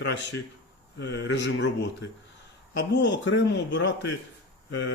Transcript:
Кращий режим роботи. Або окремо обирати.